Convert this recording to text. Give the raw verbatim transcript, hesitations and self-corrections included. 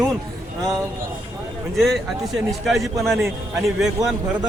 घेऊन अ, म्हणजे अतिशय निष्काळजीपणाने आणि वेगवान भरधाव.